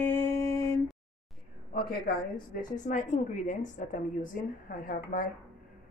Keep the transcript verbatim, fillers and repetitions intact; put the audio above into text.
Okay guys, this is my ingredients that I'm using. I have my